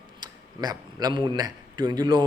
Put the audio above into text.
แบบละมุนนะส่วนยูโร